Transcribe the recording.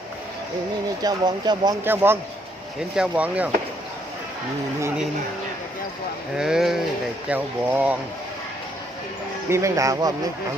นี่นี่นี่แจ่วบองแจ่วบองแจ่วบอง เห็นแจ่วบองแล้ว นี่นี่นี่นี่ เอ้ยได้แจ่วบอง มีแมงดาพร้อมนี่เอา